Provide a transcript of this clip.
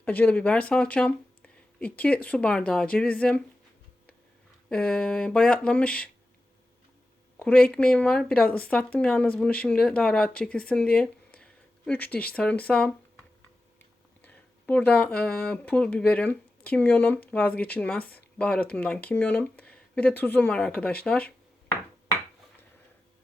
Acılı biber salçam, 2 su bardağı cevizim, bayatlamış kuru ekmeğim var. Biraz ıslattım yalnız bunu şimdi daha rahat çekilsin diye. 3 diş sarımsağım. Burada pul biberim, kimyonum vazgeçilmez baharatımdan kimyonum. Bir de tuzum var arkadaşlar.